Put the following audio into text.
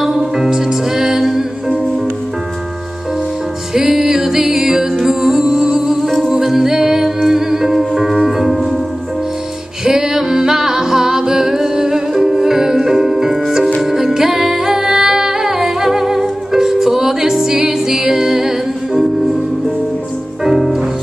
To 10. Feel the earth move and then hear my heart burst again. For this is the end.